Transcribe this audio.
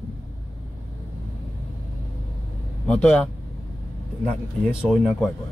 哦，对啊，那伊个收音啊怪怪。